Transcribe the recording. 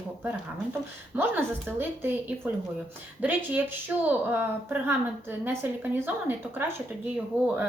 Пергаментом можна застелити і фольгою. До речі, якщо пергамент не силіконізований, то краще тоді його